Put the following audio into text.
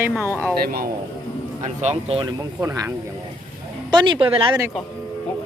เมาเอา ได้เมาอันสองตัวนี่มึงค้นหางเพียง ต้นนี้เปิดไปร้านไปไหนก่อน